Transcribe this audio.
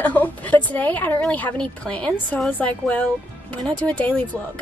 But today I don't really have any plans, so I was like, well, why not do a daily vlog?